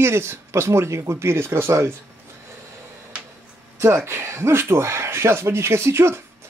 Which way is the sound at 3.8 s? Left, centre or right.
Right.